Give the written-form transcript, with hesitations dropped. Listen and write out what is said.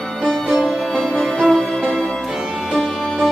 (no speech)